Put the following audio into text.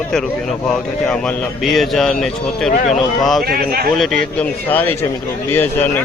76 રૂપિયાનો ભાવ છે. આ માલના 2076 રૂપિયાનો ભાવ છે. તેની ક્વોલિટી એકદમ સારી છે મિત્રો. 2000.